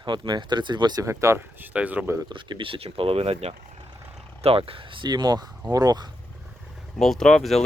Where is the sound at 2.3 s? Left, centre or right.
Right.